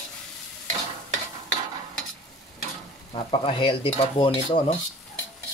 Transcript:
Napaka-healthy pa po nito, no?